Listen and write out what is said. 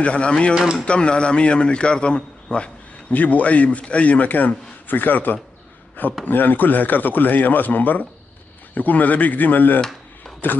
تنجح العملية وتمنع العملية من الكارطه. من واحد نجيبوا اي مكان في الكارطه، نحط يعني كلها الكارطه كلها هي masse من برا، يكون ماذا بيك ديما تخدم.